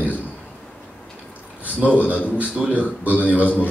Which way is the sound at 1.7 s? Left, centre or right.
Right.